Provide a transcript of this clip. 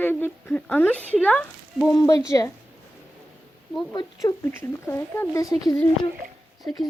Ana silah bombacı. Bombacı çok güçlü bir karakter. Bir de 8. 8.